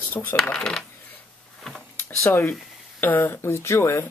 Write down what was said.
It's also lucky. So, with Joy,